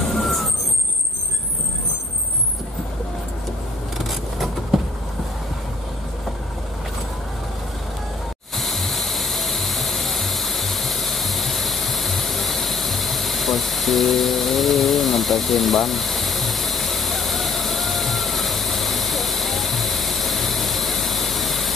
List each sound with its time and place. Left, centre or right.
0.1 s vehicle: centre
4.0 s vehicle: centre
8.5 s music: centre